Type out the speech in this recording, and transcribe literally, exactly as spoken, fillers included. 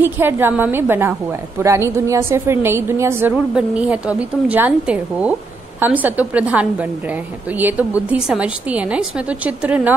खैर ड्रामा में बना हुआ है। पुरानी दुनिया से फिर नई दुनिया जरूर बननी है, तो अभी तुम जानते हो हम सतोप्रधान बन रहे हैं, तो ये तो बुद्धि समझती है ना, इसमें तो चित्र न।